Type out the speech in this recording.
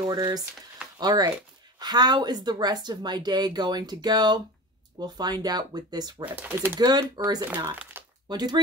Orders. All right, how is the rest of my day going to go? We'll find out with this rip. Is it good or is it not? 1, 2, 3.